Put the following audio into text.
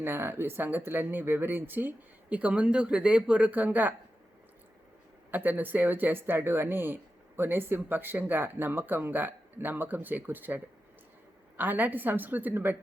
సంగతులన్నీ వివరించి ఇక ముందు హృదయపూర్వకంగా అతను సేవ చేస్తాడు అని ఒనేసిము పక్షంగా నమ్మకం చేకూర్చాడు. ఆనాటి సంస్కృతిని బట్టి.